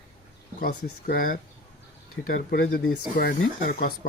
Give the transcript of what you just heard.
Cos square থিটার পরে যদি স্কোয়ার নিই, তাহলে কস।